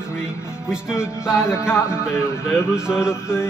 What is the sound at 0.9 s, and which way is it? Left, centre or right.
Music, left.